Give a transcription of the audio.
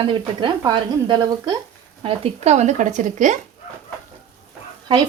கலந்து விட்டுருக்கிறேன். பாருங்கள், இந்த அளவுக்கு நல்லா திக்காக வந்து கிடச்சிருக்கு. ஹை.